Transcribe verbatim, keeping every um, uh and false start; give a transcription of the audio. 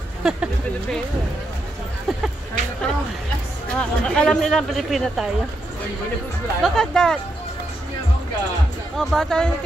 Ah, alam nila Pilipino tayo. Look at that. Oh, bata yung.